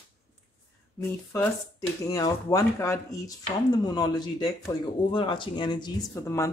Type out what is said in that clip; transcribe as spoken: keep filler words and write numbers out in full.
Me first taking out one card each from the Moonology deck for your overarching energies for the month.